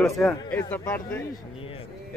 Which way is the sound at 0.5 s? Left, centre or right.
Centre.